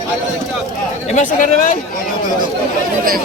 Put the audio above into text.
এই মাছটা কাটে ভাই।